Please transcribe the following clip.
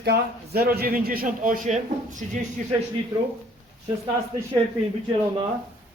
0,98, 36 litrów, 16 sierpień wycielona.